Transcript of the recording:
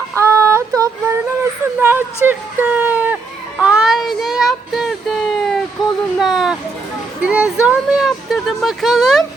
Aa, topların arasından çıktı. Ay, ne yaptırdı koluna? Dinozor mu yaptırdın bakalım?